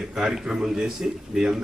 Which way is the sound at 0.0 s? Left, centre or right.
Centre.